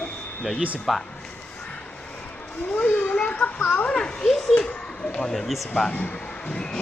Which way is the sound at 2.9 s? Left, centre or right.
Left.